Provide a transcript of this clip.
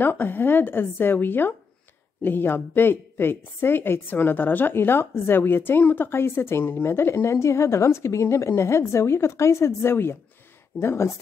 هاد الزاوية اللي هي BPC أي 90 درجة إلى زاويتين متقايستين. لماذا؟ لأن عندي هذا الرمز كيبين لنا بأن هاد الزاوية كتقايس هاد الزاوية. إذا.